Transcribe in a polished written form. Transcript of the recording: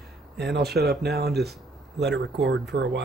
And I'll shut up now and just let it record for a while.